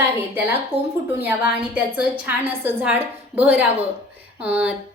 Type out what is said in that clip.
आहे त्याला कोंब फुटून यावा आणि त्याचं छान असं झाड बहरावं.